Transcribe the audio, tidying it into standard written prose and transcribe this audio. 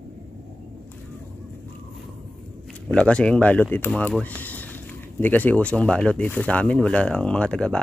Wala kasi yung balot dito mga boss. Hindi kasi usong balot dito sa amin. Wala ang mga taga.